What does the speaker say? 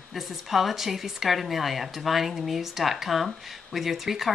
This is Paula Chaffee Scardamalia of diviningthemuse.com with your 3-card